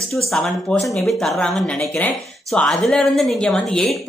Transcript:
to 7% maybe தர்றாங்கன்னு நினைக்கிறேன். So அதுல இருந்து நீங்க வந்து 8.